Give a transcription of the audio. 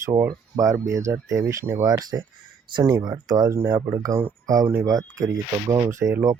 16/12/2023ને વાર છે શનિવાર. તો આજને આપણે ઘઉં ભાવની વાત કરીએ તો ઘઉં છે. લોક.